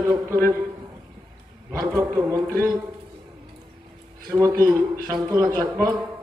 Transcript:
দপ্তরের ভারপ্রাপ্ত মন্ত্রী শ্রীমতী সান্ত্বনা চাকমা।